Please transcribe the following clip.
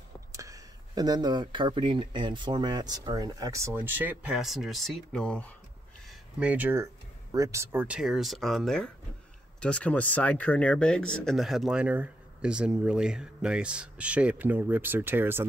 And then the carpeting and floor mats are in excellent shape. Passenger seat, no major rips or tears on there. It does come with side curtain airbags, and the headliner is in really nice shape. No rips or tears on.